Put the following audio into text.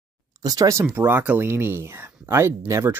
Let's try some broccolini. I had never